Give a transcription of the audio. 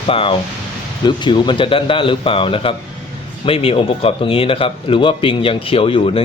เปล่า หรือผิวมันจะด้านๆหรือเปล่านะครับ ไม่มีองค์ประกอบตรงนี้นะครับ หรือว่าปิงยังเขียวอยู่